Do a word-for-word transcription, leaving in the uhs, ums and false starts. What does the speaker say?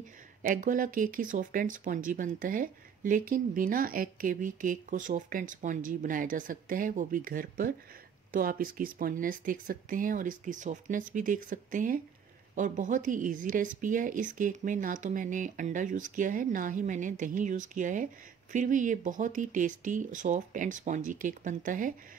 Egg वाला cake he soft and spongy बनता है, लेकिन बिना एग के भी केक को soft and spongy बनाया जा सकता है, वो भी घर पर। तो आप इसकी स्पॉन्जनेस देख सकते हैं और इसकी सॉफ्टनेस भी देख सकते हैं और बहुत ही इजी रेसिपी है। इस केक में ना तो मैंने अंडा यूज़ किया है, ना ही मैंने दही यूज़ किया है, फिर भी ये बहुत ही tasty soft and spongy cake बनता है।